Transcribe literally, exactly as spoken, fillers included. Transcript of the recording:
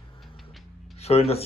Schön, dass